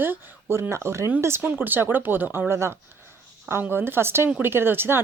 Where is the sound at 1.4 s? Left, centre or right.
Right.